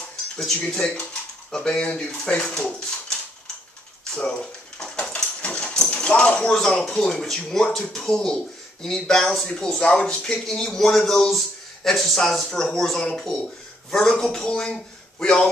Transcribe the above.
But you can take a band and do face pulls. So, a lot of horizontal pulling, but you want to pull. You need balance in your pull. So I would just pick any one of those exercises for a horizontal pull. Vertical pulling, we all